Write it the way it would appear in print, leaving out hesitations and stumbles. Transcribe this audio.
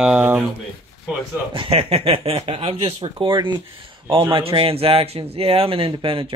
And now me. What's up? I'm just recording all my transactions. Yeah, I'm an independent